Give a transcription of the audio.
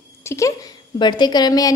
ठीक है, बढ़ते क्रम में।